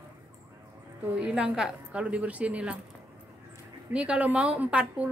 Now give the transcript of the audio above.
Tuh hilang Kak, kalau dibersihin hilang. Ini kalau mau 40